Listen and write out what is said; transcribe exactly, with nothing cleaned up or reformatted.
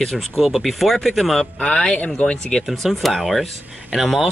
Kids from school, but before I pick them up, I am going to get them some flowers, and I'm also